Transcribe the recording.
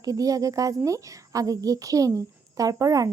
দিয়ে আগে কাজ নেই, আগে গিয়ে খেয়ে নিই, তারপর রান্না।